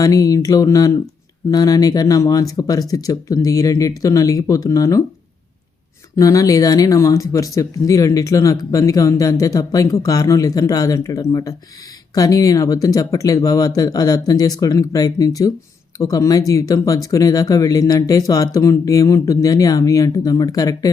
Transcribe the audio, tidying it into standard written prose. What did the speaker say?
కానీ ఇంట్లో ఉన్నాననే కానీ నా మానసిక పరిస్థితి చెప్తుంది. ఈ రెండింటితో నలిగిపోతున్నాను. ఉన్నానా లేదా అని నా మానసిక పరిస్థితి చెప్తుంది. ఈ రెండిట్లో నాకు ఇబ్బందిగా ఉంది అంతే తప్ప ఇంకో కారణం లేదని రాదంటాడు అనమాట. కానీ నేను అబద్ధం చెప్పట్లేదు బాబా, అది అర్థం చేసుకోవడానికి ప్రయత్నించు. ఒక అమ్మాయి జీవితం పంచుకునేదాకా వెళ్ళిందంటే స్వార్థం ఏముంటుంది అని ఆమె అంటుంది అనమాట. కరెక్టే.